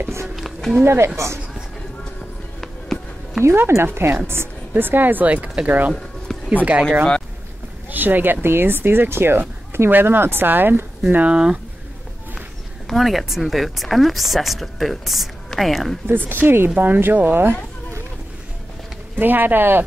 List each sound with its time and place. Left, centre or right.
0.8 s a woman's voice: right
2.6 s music: centre
3.5 s speech: right
7.9 s speech: right
11.1 s speech: right
12.8 s speech: centre
16.1 s speech: right
19.1 s speech: right